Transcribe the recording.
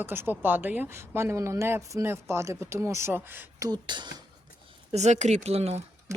Кашпо падає. У мене воно не впаде, тому що тут закріплено.